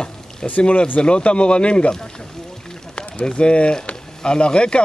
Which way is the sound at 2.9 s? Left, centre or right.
Left.